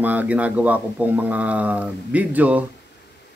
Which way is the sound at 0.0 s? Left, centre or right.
Centre.